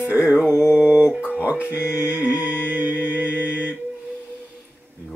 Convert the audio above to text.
をかき。